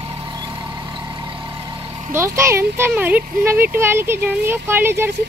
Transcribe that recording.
दोस्तों हम तो हमारी नवी ट्वेल्व की जान काली जर्सी।